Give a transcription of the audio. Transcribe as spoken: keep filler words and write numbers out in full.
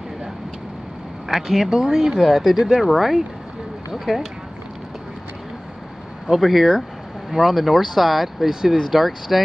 I can't believe that. They did that right? Okay. Over here, we're on the north side, but you see these dark stains?